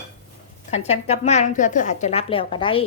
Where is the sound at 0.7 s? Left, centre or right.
Left.